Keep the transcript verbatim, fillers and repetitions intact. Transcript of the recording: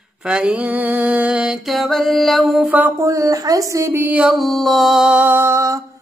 فإن تولوا فقل حسبي الله.